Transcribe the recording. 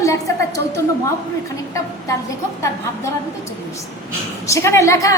লেখছে তার চৈতন্য মহাপ্রভুর খানিকটা তার লেখক তার ভাবধারার মধ্যে চলে এসেছে। সেখানে লেখা।